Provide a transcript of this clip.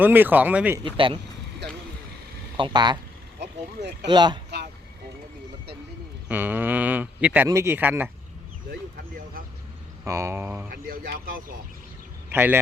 นู้นมีของไหมพี่อีแตน แต่ ของป๋า ของผมเลย เหรอ ครับผมก็มีมาเต็มที่นี่ อืมอีแตนมีกี่คันนะ เหลืออยู่คันเดียวครับ อ๋อ คันเดียวยาว9 ศอก ไทยแล